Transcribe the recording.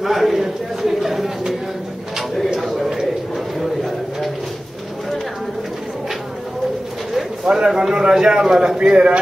Guarda con no rayarla las piedras.